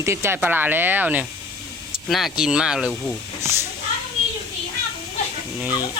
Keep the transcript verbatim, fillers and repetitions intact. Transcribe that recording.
ติดใจปลาร้าแล้วเนี่ย น่ากินมากเลยโอ้โห นี่